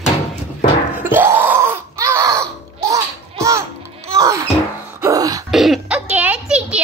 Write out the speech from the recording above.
Okay, I think